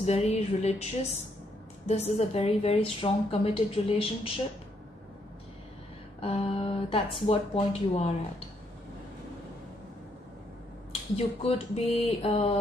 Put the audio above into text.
Very religious. This is a very, very strong committed relationship. That's what point you are at. You could be